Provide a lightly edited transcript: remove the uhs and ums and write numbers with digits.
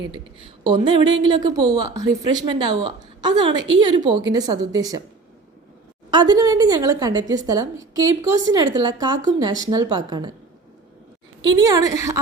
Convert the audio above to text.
ഒന്ന് എവിടെയെങ്കിലുമൊക്കെ പോവുക, റിഫ്രഷ്മെന്റ് ആവുക, അതാണ് ഈ ഒരു പോക്കിന്റെ സതുദ്ദേശം. അതിനുവേണ്ടി ഞങ്ങൾ കണ്ടെത്തിയ സ്ഥലം കേപ്പ് കോസ്റ്റിനടുത്തുള്ള കാക്കും നാഷണൽ പാർക്കാണ്. ഇനിയാണ്